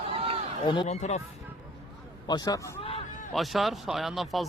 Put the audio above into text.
Onun taraf. Başar. Başar ayağından fazla.